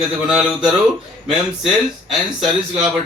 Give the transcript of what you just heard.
అయితే కొనగలుగుతారు. మేము sales and service కాబట్టి.